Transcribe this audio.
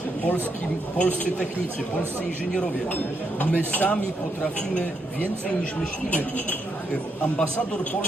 Polscy technicy, polscy inżynierowie. My sami potrafimy więcej, niż myślimy. Ambasador Polski.